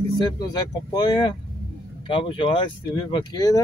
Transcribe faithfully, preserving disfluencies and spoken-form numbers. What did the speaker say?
Que sempre nos acompanha, Cabo Joás, T V Vaqueira.